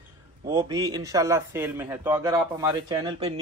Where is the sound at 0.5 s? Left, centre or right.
Centre.